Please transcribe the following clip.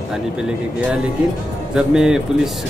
थाने पे लेके गया। लेकिन जब मैं पुलिस